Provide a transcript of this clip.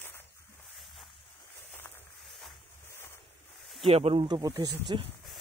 কি আবার উল্টো পথে এসেছে।